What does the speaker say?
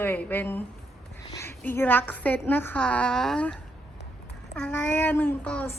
ยเป็น deluxe set นะคะ อะไรอะ1ต่อ